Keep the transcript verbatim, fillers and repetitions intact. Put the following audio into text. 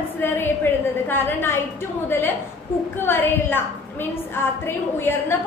Consider ചെയ്യപ്പെടുന്നത്. കാരണം night മുതൽ കുക്ക് വരെയുള്ള, മീൻസ് അത്രയും ഉയർന്ന.